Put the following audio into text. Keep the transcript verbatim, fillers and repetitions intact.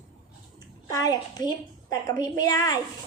ตาอยากกระพริบแต่กระพริบไม่ได้